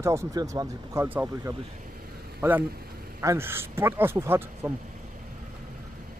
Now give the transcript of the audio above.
2024 Pokalzauber habe ich, weil er einen Sportauspuff hat vom.